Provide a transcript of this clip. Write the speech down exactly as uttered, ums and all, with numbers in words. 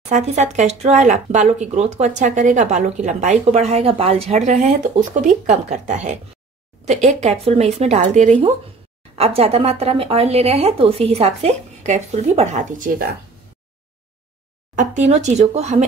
साथ ही साथ castor oil बालों की ग्रोथ को अच्छा करेगा, बालों की लंबाई को बढ़ाएगा, बाल झड़ रहे हैं तो उसको भी कम करता है। तो एक कैप्सूल मैं इसमें डाल दे रही हूँ। आप ज़्यादा मात्रा में ऑयल ले रहे हैं तो उसी हिसाब से कैप्सूल भी बढ़ा दीजिएगा। अब तीनों चीज़ों को हमें